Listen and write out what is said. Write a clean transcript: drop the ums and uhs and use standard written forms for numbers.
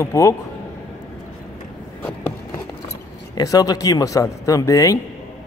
Um pouco. Essa outra aqui, moçada, também.